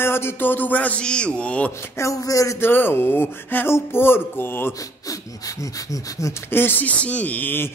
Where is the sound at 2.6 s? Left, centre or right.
Left.